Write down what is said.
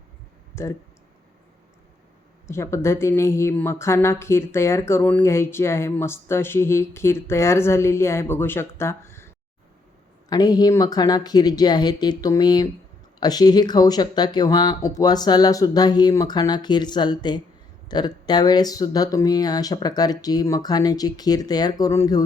तर अशा पद्धतीने ही मखाना खीर तयार करून घ्यायची आहे. मस्त अशी ही खीर तयार झालेली आहे, बघू शकता. आणि ही मखाना खीर जी आहे ती तुम्ही अशीही खाऊ शकता किंवा उपवासालासुद्धा ही मखाना खीर चालते. तर त्यावेळेससुद्धा तुम्ही अशा प्रकारची मखाण्याची खीर तयार करून घेऊ.